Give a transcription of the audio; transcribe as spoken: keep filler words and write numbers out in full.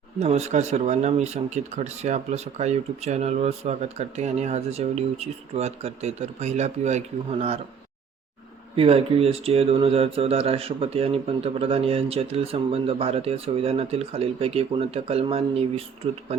नमस्कार सर्वांना, मी संकेत खडसे आपलं सकाळ यूट्यूब चॅनलवर स्वागत करते आणि आजच्या व्हिडिओची सुरुवात करते. तर पहिला P Y Q होणार P Y Q S T A दोन हजार चौदा. राष्ट्रपती आणि पंतप्रधान यांच्यातील संबंध भारतीय संविधानातील खालीलपैकी कोणत्या कलमांनी विस्तृतपणे?